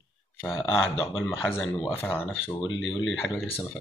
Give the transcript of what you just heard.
فقعد عقبال ما حزن وقفل على نفسه ويقول لي لحد دلوقتي لسه ما.